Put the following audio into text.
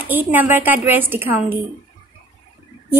8 number का dress दिखाऊंगी।